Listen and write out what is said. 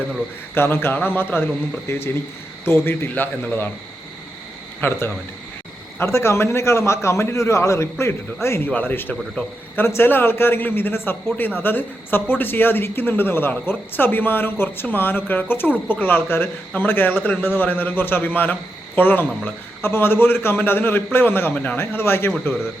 പറയുന്നുള്ളൂ. കാരണം കാണാൻ മാത്രം അതിലൊന്നും പ്രത്യേകിച്ച് എനിക്ക് തോന്നിയിട്ടില്ല എന്നുള്ളതാണ്. അടുത്ത കമൻറ്റ്. അടുത്ത കമൻറ്റിനേക്കാളും ആ കമൻറ്റിന് ഒരു ആൾ റിപ്ലൈ ഇട്ടിട്ട് അത് എനിക്ക് വളരെ ഇഷ്ടപ്പെട്ടു കേട്ടോ. കാരണം ചില ആൾക്കാരെങ്കിലും ഇതിനെ സപ്പോർട്ട് ചെയ്യുന്ന, അതായത് സപ്പോർട്ട് ചെയ്യാതിരിക്കുന്നുണ്ട് എന്നുള്ളതാണ്. കുറച്ച് അഭിമാനവും കുറച്ച് മാനമൊക്കെ കുറച്ച് ഉളുപ്പൊക്കെ ഉള്ള ആൾക്കാർ നമ്മുടെ കേരളത്തിലുണ്ടെന്ന് പറയുന്നതിലും കുറച്ച് അഭിമാനം കൊള്ളണം നമ്മൾ. അപ്പം അതുപോലൊരു കമൻറ്റ്, അതിന് റിപ്ലൈ വന്ന കമൻറ്റാണ്, അത് വായിക്കാൻ വിട്ടുപോകരുത്.